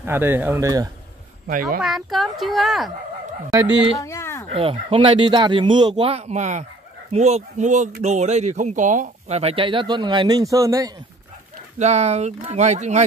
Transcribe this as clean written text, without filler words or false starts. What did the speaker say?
À đây, ông đây rồi. May quá. Ông ăn cơm chưa? Hôm nay đi ra thì mưa quá mà mua đồ ở đây thì không có, lại phải chạy ra tuần ngoài Ninh Sơn đấy. Ra ngoài.